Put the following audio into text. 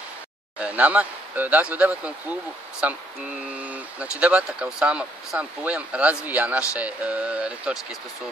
nama. Dakle, u debatnom klubu sam, znači debata kao sam pojam razvija naše retoričke sposobnosti.